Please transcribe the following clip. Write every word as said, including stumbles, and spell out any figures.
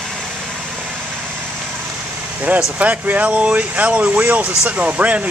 It has the factory alloy, alloy wheels. It's sitting on a brand new